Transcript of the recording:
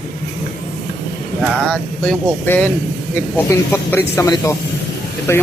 Yan, ito yung open footbridge naman ito. Ito yung